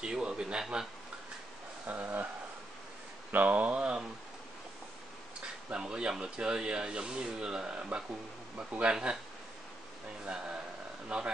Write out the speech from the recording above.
Chiếu ở Việt Nam ha. Nó là một cái dòng đồ chơi giống như là Bakugan ha, hay là nó ra.